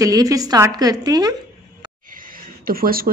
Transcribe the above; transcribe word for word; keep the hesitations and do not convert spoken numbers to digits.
चलिए फिर स्टार्ट करते हैं। तो फर्स्ट।